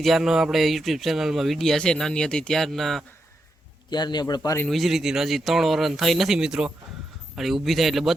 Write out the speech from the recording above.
ત્યારનો આપણે યુટ્યુબ ચેનલમાં વિડીયા છે, નાની હતી ત્યારની આપણે પારીને વીજળી હતી. હજી 3 વર્ષ થઈ નથી મિત્રો. અને ઊભી થાય એટલે.